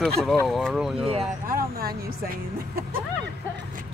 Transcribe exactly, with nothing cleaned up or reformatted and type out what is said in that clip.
This at all, I really am. Yeah, I don't mind you saying that.